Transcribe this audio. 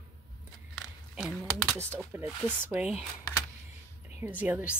And then just open it this way. And here's the other